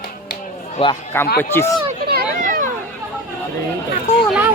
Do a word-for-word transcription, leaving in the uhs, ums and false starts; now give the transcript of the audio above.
वा, काम पच्चीस.